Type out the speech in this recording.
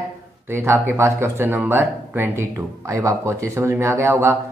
तो ये था आपके पास question number 22। I hope आपको अच्छे समझ में आ गया होगा।